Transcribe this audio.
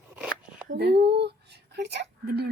ഓ, കാണിച്ചാ. ഇതിന്റെ.